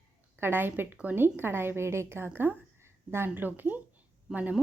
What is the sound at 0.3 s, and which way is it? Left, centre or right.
A woman's voice, right.